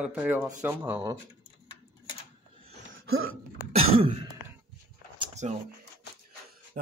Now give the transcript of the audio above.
To pay off somehow, huh? So.